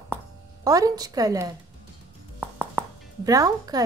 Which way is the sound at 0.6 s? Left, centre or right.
Centre.